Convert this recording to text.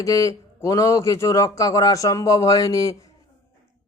থেকে কোনো কিছু রক্ষা করা সম্ভব হয়নি।